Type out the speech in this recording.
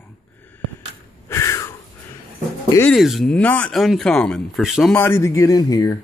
It is not uncommon for somebody to get in here.